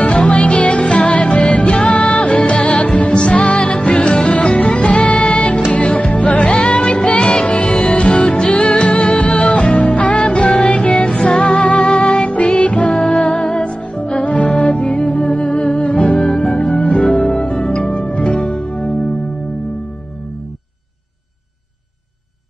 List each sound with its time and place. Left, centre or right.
0.2 s music: left
2.3 s music: left
6.4 s music: left
15.2 s music: left
15.8 s music: left
16.2 s music: left